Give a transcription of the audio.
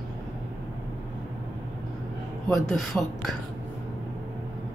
What the fuck?